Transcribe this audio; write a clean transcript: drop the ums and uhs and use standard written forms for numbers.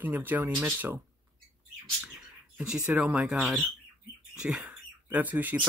Of Joni Mitchell. And she said, oh my God, that's who she